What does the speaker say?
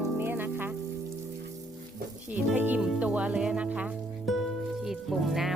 เนี่ยนะคะ ฉีดให้อิ่มตัวเลยนะคะ ฉีดบ่มน้ำ